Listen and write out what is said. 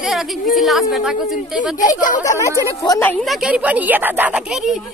13 दिनपछि लास भेटाएको छौँ। त्यही पनि गाउँका मान्छेले खोज्न हिँड्दाखेरि पनि यता जाँदाखेरि।